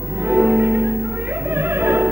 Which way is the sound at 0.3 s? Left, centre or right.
Right.